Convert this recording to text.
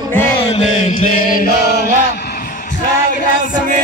הולדת לנורה, חג.